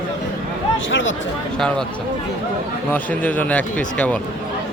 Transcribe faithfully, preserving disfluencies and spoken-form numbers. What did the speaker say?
ষাঁড় বাচ্চা। ষাঁড় বাচ্চা, নরসিংদীর জন্য এক পিস কেবল।